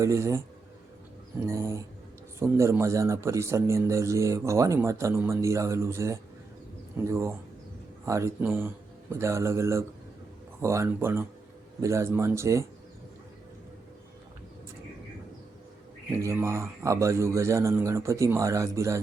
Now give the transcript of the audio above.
આવેલી છે અને સુંદર મજાના પરિસરની અંદર જે ભવાની માતાનું મંદિર આવેલું છે. જો આ રીતનું બધા અલગ અલગ ભગવાન પણ બિરાજમાન છે, જેમાં આ બાજુ ગજાનન ગણપતિ મહારાજ બિરાજ.